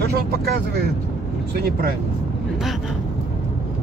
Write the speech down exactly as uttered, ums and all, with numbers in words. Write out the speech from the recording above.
То, что он показывает, все неправильно. Да, да.